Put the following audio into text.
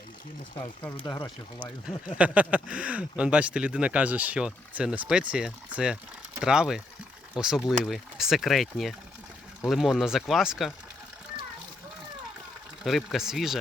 Я не скажу, скажу, де гроші ховаю. Вон, бачите, людина каже, що це не спеції, це трави особливі, секретні. Лимонна закваска. Рибка свіжа.